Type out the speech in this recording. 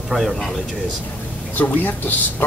Prior knowledge is. So we have to start.